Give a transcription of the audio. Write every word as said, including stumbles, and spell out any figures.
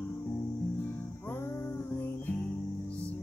Only peace.